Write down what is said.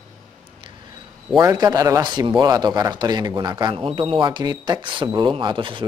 Wildcard adalah simbol atau karakter yang digunakan untuk mewakili teks sebelum atau sesudah.